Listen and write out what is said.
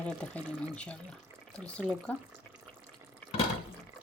দেখাই দিমু ইনশাআল্লাহ। তাহলে চলউক্কা।